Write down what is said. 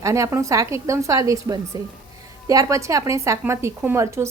અને આપણું શાક એકદમ સ્વાદિષ્ટ બનશે. ત્યાર પછી આપણે શાકમાં તીખું મરચું.